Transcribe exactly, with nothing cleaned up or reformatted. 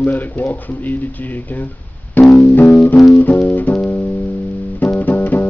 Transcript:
Chromatic walk from E to G again.